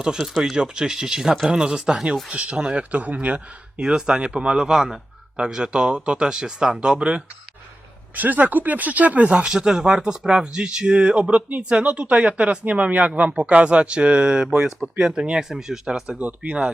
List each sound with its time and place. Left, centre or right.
0.0 s speech: centre
2.3 s speech: right
3.8 s speech: centre
4.5 s speech: centre
8.1 s speech: right
9.5 s speech: centre
16.1 s speech: right